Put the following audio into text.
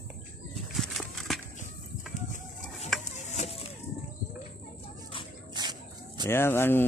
Yan ang